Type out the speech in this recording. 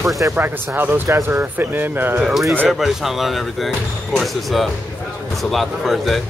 First day of practice, how those guys are fitting in. Ariza. Everybody's trying to learn everything. Of course, it's a lot the first day.